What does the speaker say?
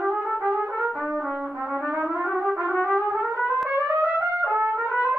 (no speech)